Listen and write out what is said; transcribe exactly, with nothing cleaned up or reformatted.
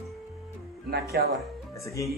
Naquela. Essa aqui?